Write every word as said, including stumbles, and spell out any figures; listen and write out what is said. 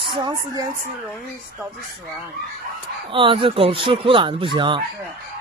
长时间吃容易导致死亡。啊，这狗吃苦胆子不行。对。